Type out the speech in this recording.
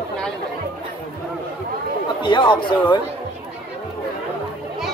Pi ọc sới.